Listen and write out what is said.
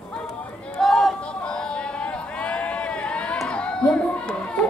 山。